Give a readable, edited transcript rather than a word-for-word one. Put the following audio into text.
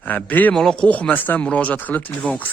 Bemalol qo'rqmasdan murojaat qilib telefon.